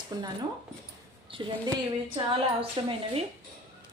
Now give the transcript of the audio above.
చూడండి, ఇవి చాలా అవసరమైనవి.